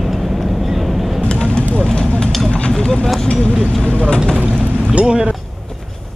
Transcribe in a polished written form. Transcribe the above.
Другий.